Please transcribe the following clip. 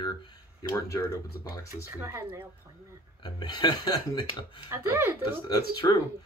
You weren't Jared Opens a Box this week. I had a nail appointment. I did. That's true.